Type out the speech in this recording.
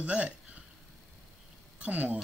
That? Come on.